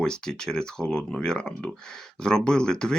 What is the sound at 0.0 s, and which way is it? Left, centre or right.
Speech, centre.